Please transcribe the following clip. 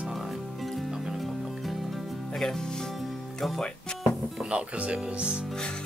Time. I'm gonna put milk in it though. Okay, go for it. Not because it was.